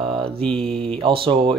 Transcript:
Also,